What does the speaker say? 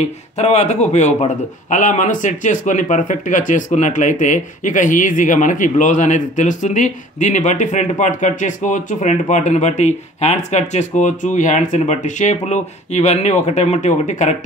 తర్వాతకు ఉపయోగపడదు. అలా మనం సెట్ చేసుకొని పర్ఫెక్ట్గా చేసుకున్నట్లయితే ఇక ఈజీగా మనకి బ్లౌజ్ అనేది తెలుస్తుంది. దీన్ని బట్టి front part cut చేసుకోవచ్చు, ఫ్రంట్ పార్ట్ని బట్టి హ్యాండ్స్ కట్ చేసుకోవచ్చు, హ్యాండ్స్ని బట్టి షేపులు, ఇవన్నీ ఒకటేమటి ఒకటి కరెక్ట్.